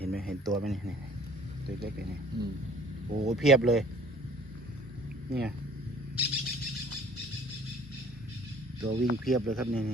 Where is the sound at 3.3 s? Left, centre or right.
Centre.